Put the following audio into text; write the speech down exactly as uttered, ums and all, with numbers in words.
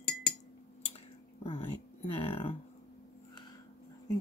Right, now I think